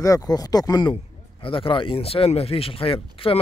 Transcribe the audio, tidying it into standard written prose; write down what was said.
هذاك خطوك منه، هذاك راه إنسان ما فيهش الخير. كيف.